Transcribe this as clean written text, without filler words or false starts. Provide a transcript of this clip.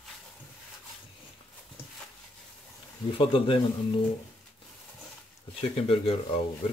ويفضل دايما انه chicken burger أو.